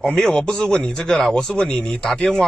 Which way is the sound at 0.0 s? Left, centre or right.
Centre.